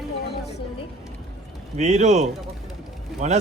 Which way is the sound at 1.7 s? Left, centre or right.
Right.